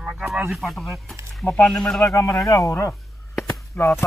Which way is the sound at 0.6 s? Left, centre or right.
Centre.